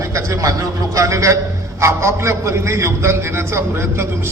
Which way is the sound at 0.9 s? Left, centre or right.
Right.